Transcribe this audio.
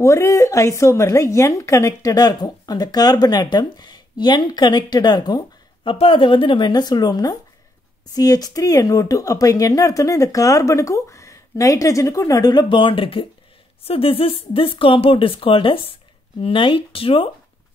ஒரு ஐசோமரில் என் கனெக்டடாக இருக்கும், அந்த கார்பன் ஆட்டம் என் கனெக்டடாக இருக்கும். அப்போ அதை வந்து நம்ம என்ன சொல்லுவோம்னா CH3NO2. அப்போ இங்கே என்ன அர்த்தம்னா இந்த கார்பனுக்கும் நைட்ரஜனுக்கும் நடுவில் பாண்ட் இருக்குது. So this compound is called as nitro.